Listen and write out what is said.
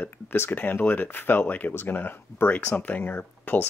This could handle it. It felt like it was going to break something or pull